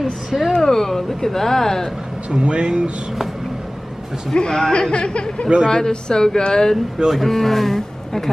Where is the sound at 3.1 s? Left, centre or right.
Centre.